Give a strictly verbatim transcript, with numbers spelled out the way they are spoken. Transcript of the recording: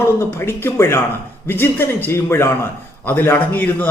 നമ്മളൊന്ന് പഠിക്കുമ്പോഴാണ്, വിചിന്തനം ചെയ്യുമ്പോഴാണ് അതിലടങ്ങിയിരുന്ന.